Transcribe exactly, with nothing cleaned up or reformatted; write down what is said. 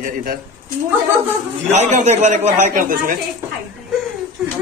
इधर हाई कर दो एक बार, एक बार हाई कर दो इसमें।